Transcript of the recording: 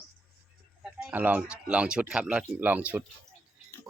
อ่ะลองชุดครับลองชุด